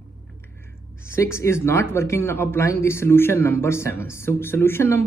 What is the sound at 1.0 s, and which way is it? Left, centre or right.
Speech, centre.